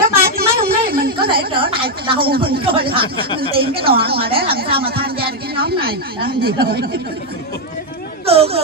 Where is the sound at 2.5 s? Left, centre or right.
Centre.